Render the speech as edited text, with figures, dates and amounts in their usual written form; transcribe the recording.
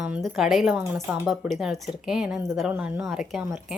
வந்து கடையில் வாங்கின சாம்பார் பொடி தான் வச்சுருக்கேன். ஏன்னா இந்த தடவை நான் இன்னும் அரைக்காமல் இருக்கேன்.